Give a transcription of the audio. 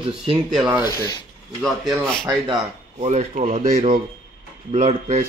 સિંગ તેલ આવે છે. જો આ તેલના ફાયદા: કોલેસ્ટ્રોલ, હૃદય રોગ, બ્લડ પ્રેશર.